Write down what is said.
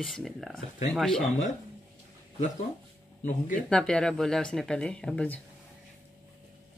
Bismillah. Thank you, Ahmed. Left one? Nog een keer. इतना प्यारा बोला उसने पहले, अब।